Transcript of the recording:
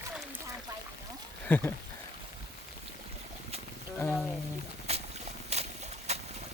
มีทางไปอยู่เนาะ เออ